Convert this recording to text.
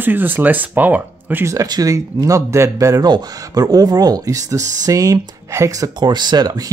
Uses less power, which is actually not that bad at all. But overall, it's the same hexacore setup.